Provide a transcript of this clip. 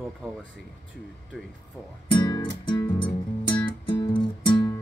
Policy. 2, 3, 4.